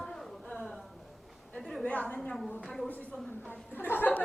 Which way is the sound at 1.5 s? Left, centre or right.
Centre.